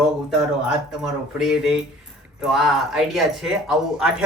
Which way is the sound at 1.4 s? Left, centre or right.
Centre.